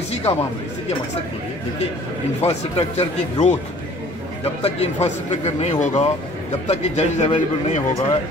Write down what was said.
इसी का मामला, इसी के मकसद के लिए देखिए इंफ्रास्ट्रक्चर की ग्रोथ, जब तक इंफ्रास्ट्रक्चर नहीं होगा, जब तक कि जजेस अवेलेबल नहीं होगा।